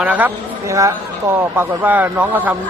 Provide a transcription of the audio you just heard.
นะครับนี่ฮะก็ปรากฏว่าน้องเขาทำ